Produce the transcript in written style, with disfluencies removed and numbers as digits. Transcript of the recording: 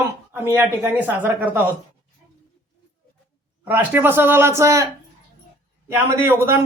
आम्ही या ठिकाणी साजरा करत आहोत. राष्ट्रीय बसव दलाचं यामध्ये योगदान.